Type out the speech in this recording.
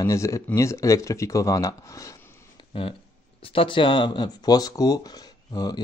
Niezelektryfikowana. Stacja w Płocku.